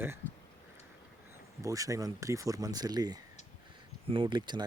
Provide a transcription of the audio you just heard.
ಬಹುಶಃ ಇನ್ನೊಂದು 3-4 ಮಂತ್ಸಲ್ಲಿ ನೋಡ್ಲಿಕ್ಕೆ ಚೆನ್ನಾಗಿ.